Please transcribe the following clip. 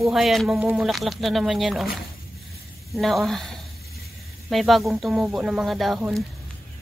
Buhay yan, mamumulaklak na naman yan, oh. Na, oh, may bagong tumubo na mga dahon.